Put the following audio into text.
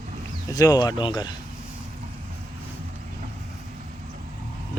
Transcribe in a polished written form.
જો આ ડોંગર.